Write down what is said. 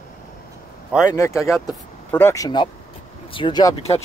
All right, Nick, I got the production up. It's your job to catch